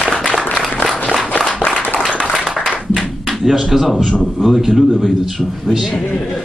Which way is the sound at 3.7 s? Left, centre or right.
Centre.